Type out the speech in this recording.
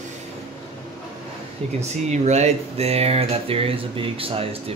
You can see right there that there is a big size